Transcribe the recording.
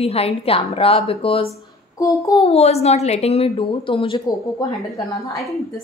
Behind camera because Coco was not letting me do, तो मुझे cocoa को handle करना था। I think this.